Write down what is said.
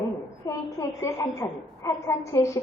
KTX 산천 4070.